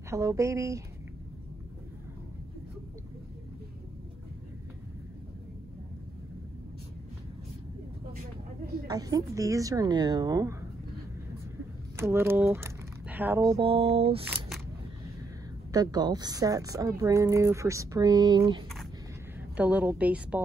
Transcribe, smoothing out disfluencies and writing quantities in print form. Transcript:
Hello, baby. I think these are new. The little paddle balls. The golf sets are brand new for spring. The little baseball.